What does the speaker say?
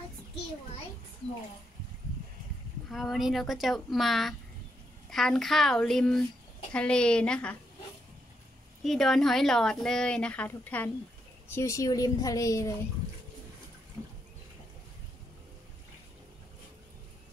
ค่ะวันนี้เราก็จะมา ทานข้าวริมทะเลนะคะ ที่ดอนหอยหลอดเลยนะคะ ทุกท่าน ชิวๆริมทะเลเลย